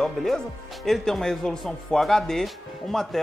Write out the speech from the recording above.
beleza? Ele tem uma resolução Full HD, uma tela